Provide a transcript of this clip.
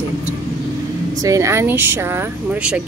So in ani siya, mura siya.